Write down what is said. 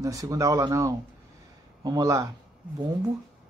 Na segunda aula não. Vamos lá. Bumbo.